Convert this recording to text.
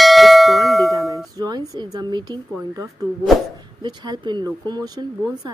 is called ligaments. Joints is the meeting point of two bones which help in locomotion. Bones are